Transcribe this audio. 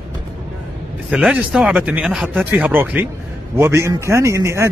الثلاجة استوعبت اني أنا حطيت فيها بروكلي، وبامكاني اني.